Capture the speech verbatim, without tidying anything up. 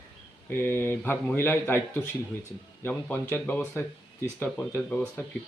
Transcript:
এ, ভাগ মহিলাই দায়িত্বশীল হয়েছেন। যেমন পঞ্চায়েত ব্যবস্থায়, ত্রিস্তর পঞ্চায়েত ব্যবস্থায়।